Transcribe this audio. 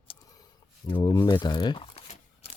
요 은메달.